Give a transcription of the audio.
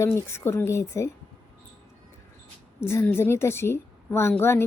Mix करून घ्यायचं आहे. झणझणीत अशी वांगं आणि.